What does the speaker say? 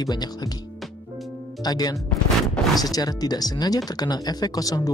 Banyak lagi. Agen secara tidak sengaja terkena efek 02.